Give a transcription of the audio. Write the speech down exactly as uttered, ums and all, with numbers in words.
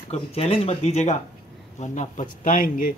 कभी चैलेंज मत दीजिएगा वरना पछताएंगे।